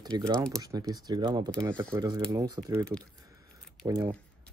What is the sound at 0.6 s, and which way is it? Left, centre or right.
Speech, centre.